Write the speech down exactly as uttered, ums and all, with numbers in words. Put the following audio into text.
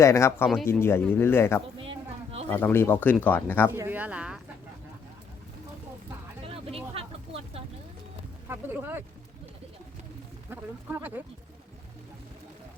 อยๆนะครับ เข้ามากินเหยื่ออยู่เรื่อยๆครับ เราต้องรีบเอาขึ้นก่อนนะครับ เรือละ เราไปพักประกวดก่อนเนอะ ขับไปเลย